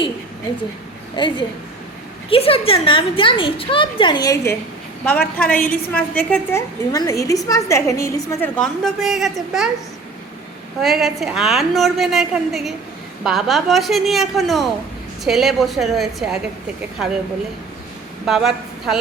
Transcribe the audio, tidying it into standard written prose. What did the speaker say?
এই যে, এই যে, কিসের জন্য আমি জানি, সব জানি। এই যে বাবার থালায় ইলিশ মাছ দেখেছে, মানে ইলিশ মাছ দেখেনি, ইলিশ মাছের গন্ধ পেয়ে গেছে, ব্যাস হয়ে গেছে, আর নড়বে না এখান থেকে। বাবা বসেনি এখনো, ছেলে বসে রয়েছে আগের থেকে খাবে বলে। বাবার থালা।